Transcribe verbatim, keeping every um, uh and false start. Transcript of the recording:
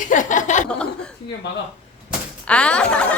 튕기면 막아. 아.